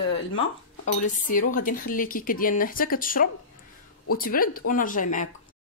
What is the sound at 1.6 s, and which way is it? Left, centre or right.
Speech, left.